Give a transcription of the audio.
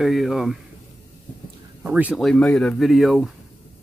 I recently made a video.